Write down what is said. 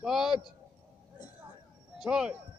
5, 6।